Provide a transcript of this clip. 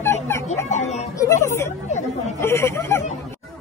犬だよね。犬です。